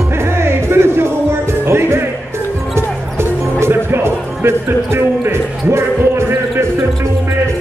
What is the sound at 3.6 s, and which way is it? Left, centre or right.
Music, right.